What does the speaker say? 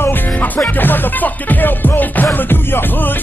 I break your motherfucking elbows, telling you your hood.